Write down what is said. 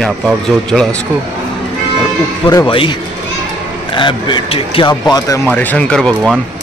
यहाँ पर आप जोत जला सको। और ऊपर है भाई, ए बेटे क्या बात है हमारे शंकर भगवान।